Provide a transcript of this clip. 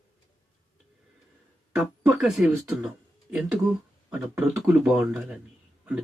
తప్పక సేవిస్తున్నాం. ఎందుకు? మన బ్రతుకులు బాగుండాలని, మన